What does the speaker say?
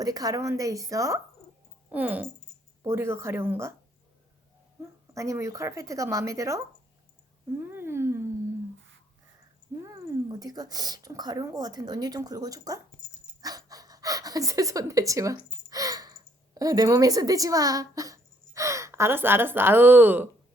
어디 가려운 데 있어? 응. 머리가 가려운가? 응? 아니면 이 카페트가 마음에 들어? 어디가 좀 가려운 것 같은데 언니 좀 긁어줄까? 손 대지 마. 내 몸에 손 대지 마. 알았어, 알았어. 아우.